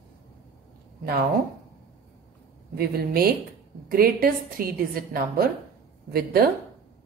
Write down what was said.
Now we will make greatest 3-digit number with the